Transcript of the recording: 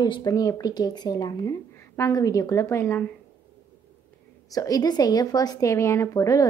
Use பண்ணி எப்படி cake செய்யலாம்னு வாங்க வீடியோக்குள்ளே போயிடலாம். ஸோ இது செய்ய ஃபர்ஸ்ட் தேவையான பொருள்.